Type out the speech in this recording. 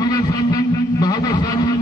Sani, Bahagon Sani.